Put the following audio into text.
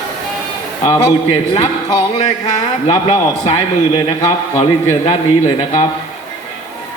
หมู่7 รับของเลยครับ รับแล้วออกซ้ายมือเลยนะครับ ขอเรียนเชิญด้านนี้เลยนะครับ